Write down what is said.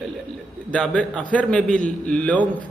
The affair may be long.